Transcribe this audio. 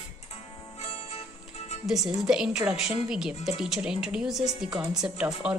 This is the introduction we give. The teacher introduces the concept of